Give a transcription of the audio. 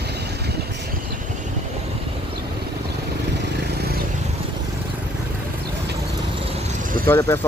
Você olha, pessoal.